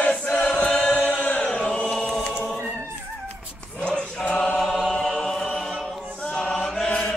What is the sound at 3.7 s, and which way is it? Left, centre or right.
Choir, left.